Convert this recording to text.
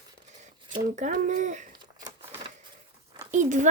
Wyciągamy. I dwa.